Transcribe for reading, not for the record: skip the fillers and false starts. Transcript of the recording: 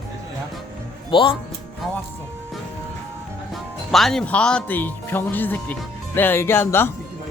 뭐? 다 왔어. 많이 봐왔대, 이 병신 새끼. 내가 얘기한다.